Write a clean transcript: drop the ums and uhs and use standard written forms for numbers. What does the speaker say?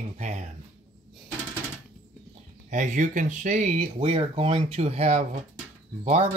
Pan. As you can see, we are going to have barbecue.